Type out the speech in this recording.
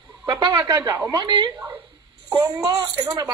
Papa Wakanda, omoni Congo eza na.